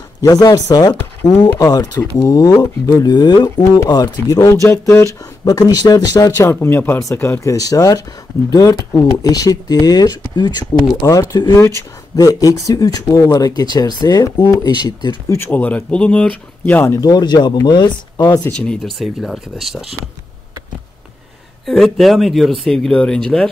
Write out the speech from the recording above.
Yazarsak u artı u bölü u artı 1 olacaktır. Bakın içler dışlar çarpımı yaparsak arkadaşlar 4u eşittir 3u artı 3 ve eksi 3u olarak geçerse u eşittir 3 olarak bulunur. Yani doğru cevabımız A seçeneğidir sevgili arkadaşlar. Evet, devam ediyoruz sevgili öğrenciler.